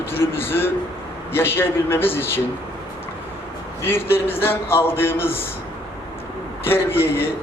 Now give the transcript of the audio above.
Kültürümüzü yaşayabilmemiz için büyüklerimizden aldığımız terbiyeyi.